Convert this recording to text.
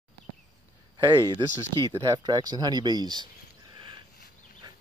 Hey, this is Keith at Halftracks and Honeybees.